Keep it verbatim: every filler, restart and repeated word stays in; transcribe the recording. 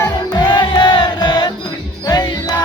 মেয়ে রে তুই। এই।